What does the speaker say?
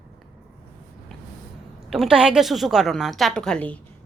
তুমি তো হেগে সুসু করো না, চাটো খালি।